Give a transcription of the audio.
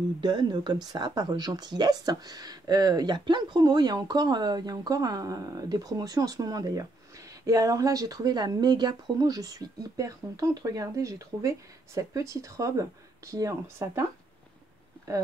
Donne comme ça, par gentillesse. Il y a plein de promos, il y a encore des promotions en ce moment d'ailleurs. Et alors là, j'ai trouvé la méga promo, je suis hyper contente. Regardez, j'ai trouvé cette petite robe qui est en satin.